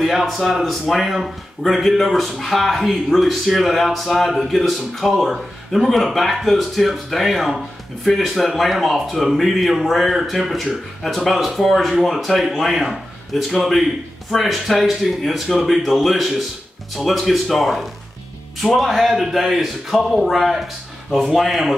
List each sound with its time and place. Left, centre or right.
0.0 s speech: centre